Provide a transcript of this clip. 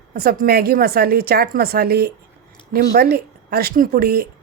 ಒಂದು ಸ್ವಲ್ಪ ಮ್ಯಾಗಿ ಮಸಾಲೆ, ಚಾಟ್ ಮಸಾಲೆ, ನಿಂಬಲ್ಲಿ ಅರ್ಶಿನ ಪುಡಿ.